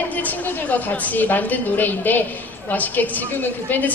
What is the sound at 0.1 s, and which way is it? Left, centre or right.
A woman's voice, left.